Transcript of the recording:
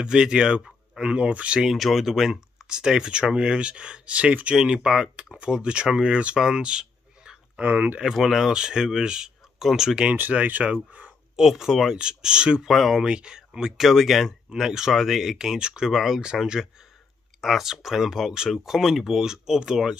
Video and obviously enjoy the win today for Tranmere Rovers. Safe journey back for the Tranmere Rovers fans and everyone else who has gone to a game today. So up the Whites, Super White Army, and we go again next Friday against Crewe Alexandra at Prenton Park. So come on you boys, up the Whites.